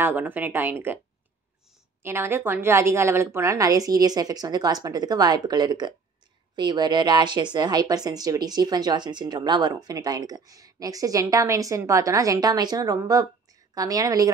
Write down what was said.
ஆகணும் ஃபெனிடாயினுக்கு. ஏன்னா வந்து கொஞ்சம் அதிக அளவுக்கு போனாலும் நிறைய சீரியஸ் எஃபெக்ட்ஸ் வந்து காஸ் பண்ணுறதுக்கு வாய்ப்புகள் இருக்குது. Fever, rashes, hyper sensitivity, Stephen Johnson சின்ரோம்லாம் வரும் ஃபெனிடாயினுக்கு. நெக்ஸ்ட்டு ஜென்டாமைசின் பார்த்தோன்னா ஜென்டாமைசினும் ரொம்ப கம்மியான மில்லிகிராம்.